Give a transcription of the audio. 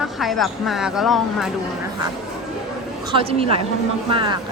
ถ้าใครแบบมาก็ลองมาดูนะคะ เขาจะมีหลายห้องมากๆ